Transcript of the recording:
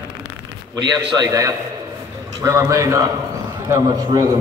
What do you have to say, Dad? Well, I may not have much rhythm.